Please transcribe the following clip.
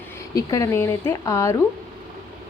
ఇక్కడ నేనైతే 6.